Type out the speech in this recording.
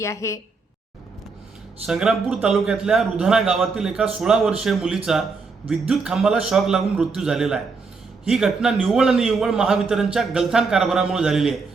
आहे. संग्रामपूर तालुक्यातल्या रुधाना गावातील एका 16 वर्षीय मुलीचा विद्युत खांबाला शॉक लागून मृत्यू झालेला आहे. ही घटना निव्वळ आणि निव्वळ महावितरणच्या गलथान कारभारामुळे झालेली आहे.